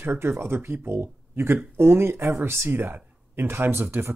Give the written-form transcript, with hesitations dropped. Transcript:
Character of other people, you could only ever see that in times of difficulty.